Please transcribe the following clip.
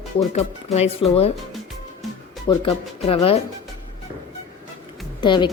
1 cup rice flower, 1 cup ரவை, தேவை.